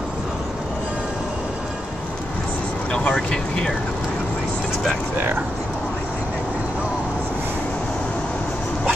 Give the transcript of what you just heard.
No hurricane here. It's back there.